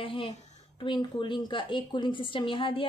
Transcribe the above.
है। Twin cooling का एक कूलिंग सिस्टम यहाँ दिया।